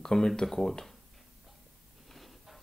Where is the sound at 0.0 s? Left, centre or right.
Centre.